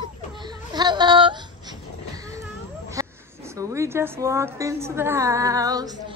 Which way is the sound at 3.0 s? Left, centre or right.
Centre.